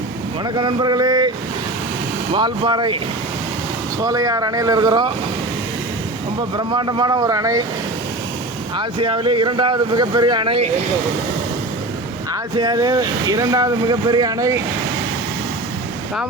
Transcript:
வணக்கம் நண்பர்களே, வால்பாறை சோலையார் அணையில் இருக்கிறோம். ரொம்ப பிரம்மாண்டமான ஒரு அணை. ஆசியாவிலே இரண்டாவது மிகப்பெரிய அணை. ஆசியாவிலே இரண்டாவது மிகப்பெரிய அணை.